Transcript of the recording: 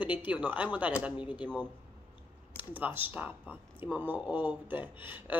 Definitivno. Ajmo dalje da mi vidimo dva štapa. Imamo ovde.